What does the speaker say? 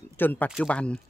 จนปัจจุบัน